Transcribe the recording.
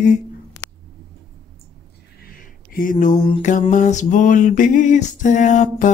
Y nunca más volviste a